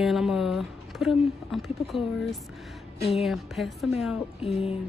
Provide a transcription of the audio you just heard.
And I'm gonna put them on people's cars and pass them out and.